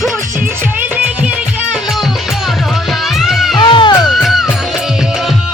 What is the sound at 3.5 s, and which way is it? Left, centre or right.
Music, left.